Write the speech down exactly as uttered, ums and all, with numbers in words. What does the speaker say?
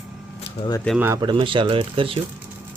હવે તેમાં આપણે મસાલો એડ કરીશું.